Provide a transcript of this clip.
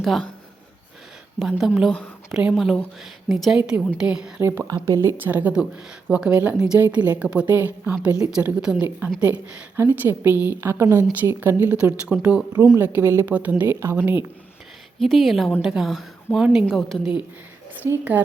బంధంలో ప్రేమలో నిజాయితీ ఉంటే రేపు ఆ పెళ్ళి జరగదు. ఒకవేళ నిజాయితీ లేకపోతే ఆ పెళ్ళి జరుగుతుంది అంతే అని చెప్పి అక్కడ నుంచి కన్నీళ్లు తుడుచుకుంటూ రూమ్లోకి వెళ్ళిపోతుంది అవని. ఇది ఇలా ఉండగా మార్నింగ్ అవుతుంది. శ్రీకర్.